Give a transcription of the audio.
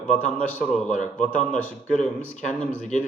Vatandaşlar olarak vatandaşlık görevimiz kendimizi